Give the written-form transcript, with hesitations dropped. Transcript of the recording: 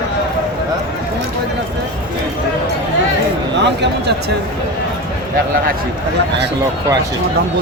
দাম কেমন চাচ্ছেন? 1 লাখ 80। 1 লক্ষ 80।